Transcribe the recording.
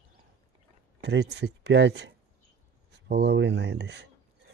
35 з половиною десь.